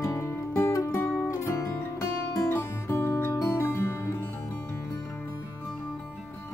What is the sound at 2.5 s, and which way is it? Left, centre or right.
Music, left.